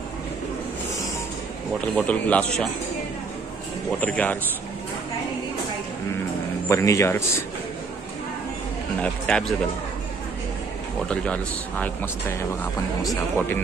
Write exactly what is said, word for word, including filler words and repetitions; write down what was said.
Water bottle ग्लासच्या, water jars, बर्नी jars, tabs आहे त्याला, water jars. हा एक मस्त आहे बघा, आपण मस्त आहे, फोर्टीन.